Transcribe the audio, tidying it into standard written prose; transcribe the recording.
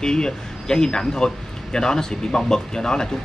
cái giấy in ảnh thôi, do đó nó sẽ bị bong mực. Do đó là chúng.